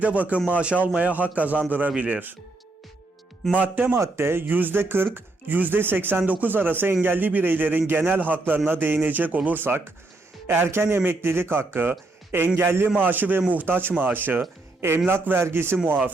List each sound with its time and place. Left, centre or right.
0.0 s a man's voice: right
3.5 s a man's voice: right
3.9 s a man's voice: right
15.9 s speech: right